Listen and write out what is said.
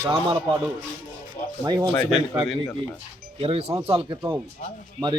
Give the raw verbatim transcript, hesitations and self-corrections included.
Damalapadu my home cement ఫ్యాక్టరీకి ఇరవై సంవత్సరాల క్రితం మరి.